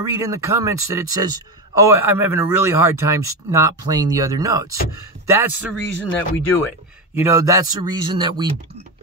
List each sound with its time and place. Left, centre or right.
0.0 s a man's voice: centre
5.9 s speech: left
7.2 s speech: centre